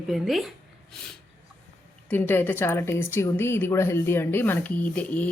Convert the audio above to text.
అయిపోయింది. తింటే అయితే చాలా టేస్టీగా ఉంది. ఇది కూడా హెల్దీ అండి. మనకి ఇది.